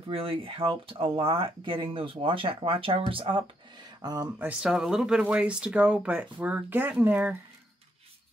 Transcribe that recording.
Really helped a lot getting those watch hours up. I still have a little bit of ways to go, but we're getting there.